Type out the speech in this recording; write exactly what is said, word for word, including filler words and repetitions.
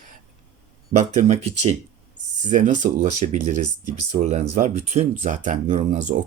Baktırmak için size nasıl ulaşabiliriz gibi sorularınız var. Bütün zaten yorumlarınızı.